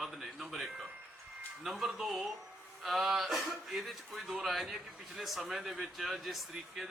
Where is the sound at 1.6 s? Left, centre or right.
Centre.